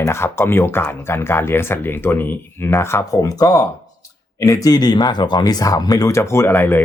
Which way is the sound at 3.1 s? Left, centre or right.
Left.